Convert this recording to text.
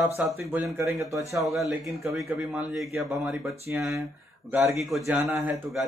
आप सात्विक भोजन करेंगे तो अच्छा होगा, लेकिन कभी कभी मान लीजिए कि अब हमारी बच्चियां हैं, गार्गी को जाना है तो।